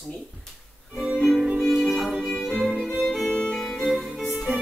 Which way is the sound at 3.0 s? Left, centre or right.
Centre.